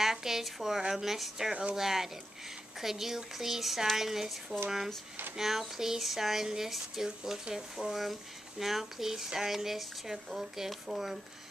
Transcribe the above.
Package for a Mr. Aladdin. Could you please sign this form? Now please sign this duplicate form. Now please sign this triplicate form.